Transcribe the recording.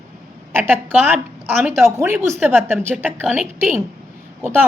একটা কার্ড আমি তখনই বুঝতে পারতাম যে একটা কানেক্টিং কোথাও।